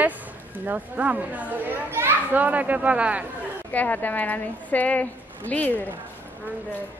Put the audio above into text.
Nos vamos. Solo hay que pagar. Quéjate, Melanie. Sé libre.